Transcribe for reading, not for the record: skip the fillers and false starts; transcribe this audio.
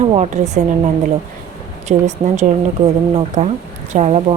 Water వేసానండి. అందులో చూపిస్తున్నాను చూడండి, గోధుమ నూక చాలా బాగుంది.